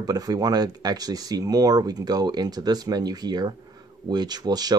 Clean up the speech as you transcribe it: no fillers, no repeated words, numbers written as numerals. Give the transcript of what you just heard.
But if we want to actually see more, we can go into this menu here, which will show